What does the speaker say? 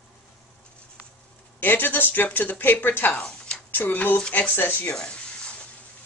Edge of the strip to the paper towel to remove excess urine.